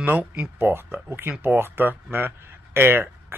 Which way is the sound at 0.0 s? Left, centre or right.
Right.